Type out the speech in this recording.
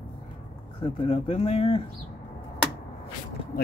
Clip it up in there.